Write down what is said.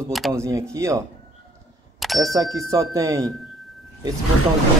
Botãozinho aqui, ó. Essa aqui só tem esse botãozinho.